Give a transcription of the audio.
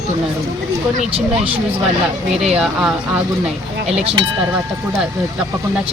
కొన్ని చిన్న ఇష్యూస్ వల్ల వేరే ఆగున్నాయి. ఎలక్షన్స్ తర్వాత కూడా తప్పకుండా.